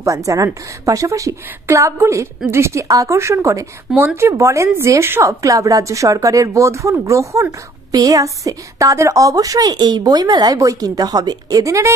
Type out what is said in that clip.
আহ্বান জানান। পাশাপাশি ক্লাবগুলির দৃষ্টি আকর্ষণ করে মন্ত্রী বলেন, যেসব ক্লাব রাজ্য সরকারের বোধন গ্রহণ পেয়ে আসছে তাদের অবশ্যই এই বইমেলায় বই কিনতে হবে। এদিনের।